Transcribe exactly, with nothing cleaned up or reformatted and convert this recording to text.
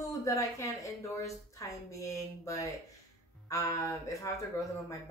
That I can indoors time being, but um, if I have to grow them on my